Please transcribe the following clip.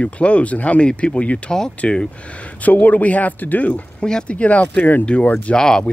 You close and how many people you talk to. So what do we have to do? We have to get out there and do our job. We